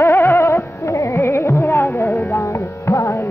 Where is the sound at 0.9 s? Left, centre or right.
Left.